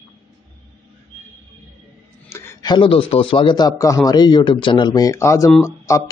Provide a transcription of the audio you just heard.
Hello दोस्तों, स्वागत है आपका हमारे यूट्यूब चैनल में। आज हम आपके